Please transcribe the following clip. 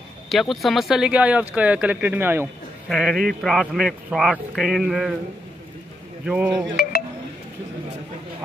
क्या कुछ समस्या लेके आए हो आप कलेक्ट्रेट में आए हो? शहरी प्राथमिक स्वास्थ्य केंद्र जो।